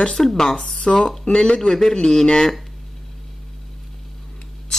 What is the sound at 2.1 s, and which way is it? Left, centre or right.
Speech, centre.